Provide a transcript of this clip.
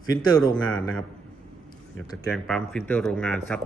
ฟิลเตอร์โรงงานนะครับ เดี๋ยวตะแกรงปั๊มฟิลเตอร์โรงงาน sub.